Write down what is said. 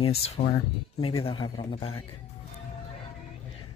Is for. Maybe they'll have it on the back.